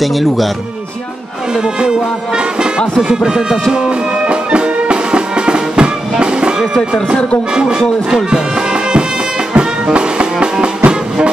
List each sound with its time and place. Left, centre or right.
0.0 s speech: centre
1.8 s music: right
3.0 s speech: centre
3.7 s music: right
6.7 s speech: centre
7.5 s music: centre
9.5 s music: right